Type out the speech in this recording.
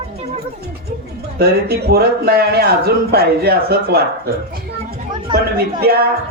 तरी ती पुरत नाही आणि अजून पाहिजे असंच वाटतं. पण विद्या.